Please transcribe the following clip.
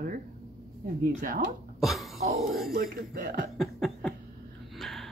And he's out. Oh, look at that.